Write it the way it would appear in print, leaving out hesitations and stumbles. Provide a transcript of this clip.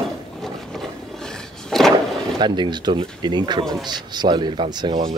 The bending's done in increments, slowly advancing along.